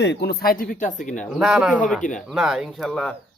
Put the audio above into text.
কোনো side effect আছে কিনা? কোনো ক্ষতি হবে না না না, কিনা? না, ইনশাল্লাহ।